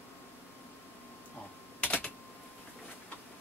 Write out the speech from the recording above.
哦。